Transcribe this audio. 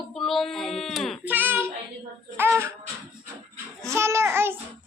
Kulung.